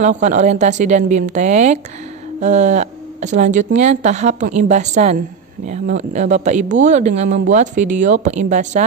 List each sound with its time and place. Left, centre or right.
0.0 s speech: right